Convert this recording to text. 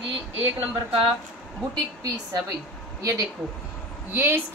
एक नंबर का boutique piece है भाई। ये देखो, ये इसकी।